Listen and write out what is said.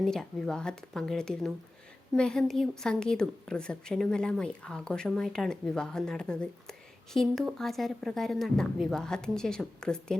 നിര വിവാഹത്തിൽ പങ്കെടുത്തിരുന്നു. മെഹന്തിയും സംഗീതും റിസപ്ഷനുമെല്ലാമായി ആഘോഷമായിട്ടാണ് വിവാഹം നടന്നത്. ഹിന്ദു ആചാരപ്രകാരം നടന്ന വിവാഹത്തിന് ശേഷം ക്രിസ്ത്യൻ.